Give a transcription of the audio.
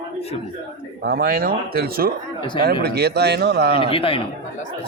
Sure. Ramayanam తెలుసు, కానీ ఇప్పుడు గీతాయనం. And Geethayanam.